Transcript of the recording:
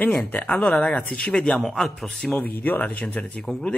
E niente, allora ragazzi, ci vediamo al prossimo video, la recensione si conclude.